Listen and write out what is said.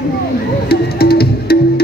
(no speech)